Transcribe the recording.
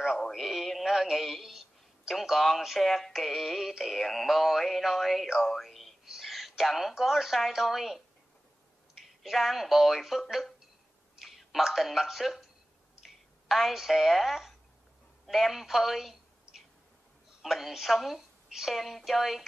Rồi yên nghỉ, chúng con xét kỹ tiền bối nói rồi, chẳng có sai thôi. Ráng bồi phước đức, mặc tình mặc sức, ai sẽ đem phơi mình sống xem chơi.